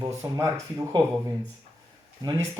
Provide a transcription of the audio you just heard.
Bo są martwi duchowo, więc no nie.